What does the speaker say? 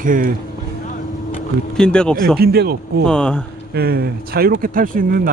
이렇게 빈 데가 없어. 예, 빈 데가 없고, 예, 자유롭게 탈 수 있는.